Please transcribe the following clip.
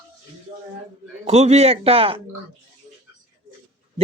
খুবই একটা।